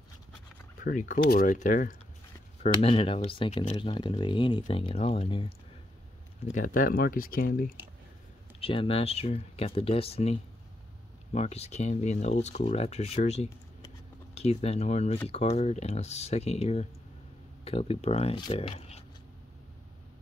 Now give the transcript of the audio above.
Pretty cool right there. For a minute I was thinking there's not going to be anything at all in here. We got that Marcus Camby, Jam Master, got the Destiny, Marcus Camby in the old school Raptors jersey, Keith Van Horn rookie card, and a second year Kobe Bryant there.